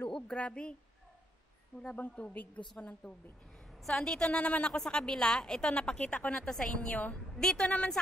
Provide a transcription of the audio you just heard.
Loob, grabe. Wala bang tubig? Gusto ko ng tubig. So, andito na naman ako sa kabila. Ito, napakita ko na to sa inyo. Dito naman sa